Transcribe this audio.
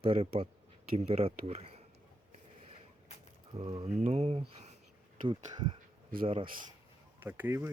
Перепад температури. Ну, тут зараз такий вид.